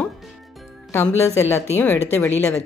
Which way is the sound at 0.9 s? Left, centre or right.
Left.